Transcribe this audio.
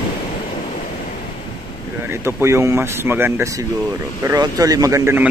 Yan, ito po yung mas maganda siguro. Pero actually maganda naman.